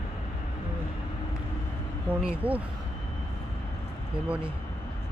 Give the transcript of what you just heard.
หม่องนี้พู้ เห็นบ่นี่